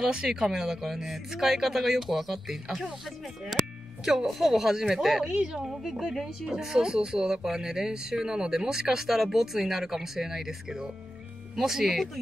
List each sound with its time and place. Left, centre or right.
0.0 s speech: centre
5.3 s a woman's voice: right
5.6 s speech: centre